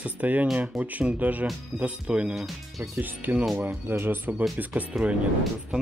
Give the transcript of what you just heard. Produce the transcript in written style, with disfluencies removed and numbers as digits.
Состояние очень даже достойное, практически новое, даже особо пескоструя нет.